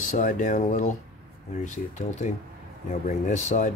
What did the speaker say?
Side down a little, when you see it tilting. Now bring this side